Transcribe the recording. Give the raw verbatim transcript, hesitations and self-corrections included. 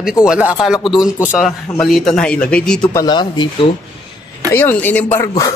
Sabi ko wala, akala ko doon ko sa malita na ilagay. Dito pala, dito. Ayun, inembargo.